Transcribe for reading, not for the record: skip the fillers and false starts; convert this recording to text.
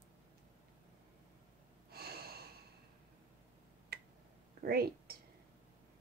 Great.